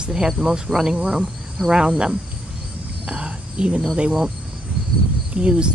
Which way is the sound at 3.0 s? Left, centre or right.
Right.